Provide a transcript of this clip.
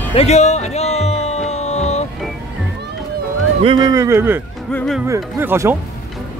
Thank you. 안녕. 왜 가셔?